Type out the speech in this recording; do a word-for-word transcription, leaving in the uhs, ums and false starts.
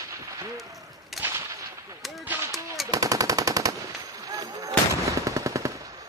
Clear, go forward.